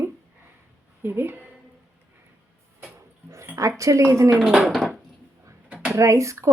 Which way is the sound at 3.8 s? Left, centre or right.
Right.